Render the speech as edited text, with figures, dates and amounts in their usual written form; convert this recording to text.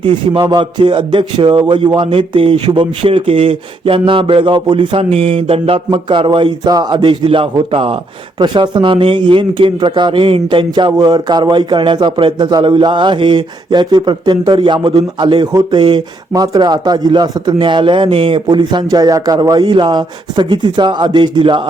सीमाभागचे अध्यक्ष व युवा नेते शुभम शेळके यांना बेळगाव पोलिसांनी दंडात्मक कारवाईचा आदेश दिला होता. प्रशासनाने येन केन प्रकारेण त्यांच्यावर कारवाई करण्याचा प्रयत्न चालविला आहे, याचे प्रत्यंतर यामधून आले होते. मात्र आता जिल्हा सत्र न्यायालयाने पोलिसांच्या या कारवाईला स्थगितीचा आदेश दिला.